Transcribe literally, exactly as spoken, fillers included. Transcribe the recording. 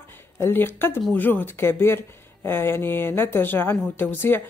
اللي قدموا جهد كبير، يعني نتج عنه توزيع.